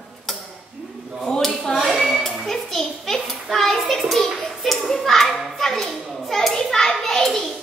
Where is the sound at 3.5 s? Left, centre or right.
Centre.